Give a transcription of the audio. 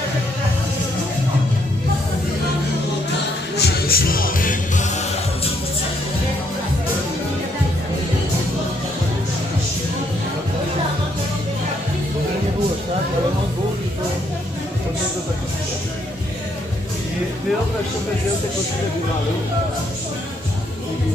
Bo nie było tak, ale on był i to tego tak. I wyobraź sobie, że ja te koszulę wywalił.